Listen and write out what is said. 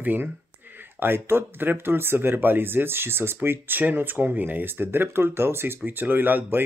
Ai tot dreptul să verbalizezi și să spui ce nu-ți convine. Este dreptul tău să-i spui celuilalt: băi,